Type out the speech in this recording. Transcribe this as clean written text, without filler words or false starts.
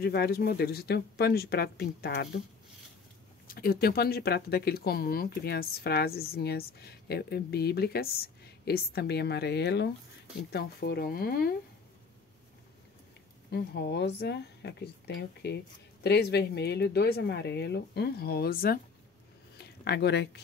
De vários modelos. Eu tenho pano de prato pintado. Eu tenho pano de prato daquele comum, que vem as frasezinhas bíblicas. Esse também é amarelo. Então, foram um rosa. Aqui tem o quê? Três vermelho, dois amarelo, um rosa. Agora aqui.